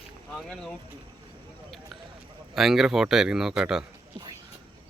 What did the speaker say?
ഭയങ്കര ഫോട്ടോ ആയിരിക്കും, നോക്കാട്ടോ.